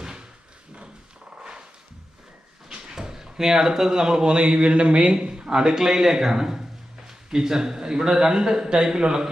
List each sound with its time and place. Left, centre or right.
0.0 s a sound: right
2.6 s speech: centre; by 5.1 s right
5.2 s a man's voice: right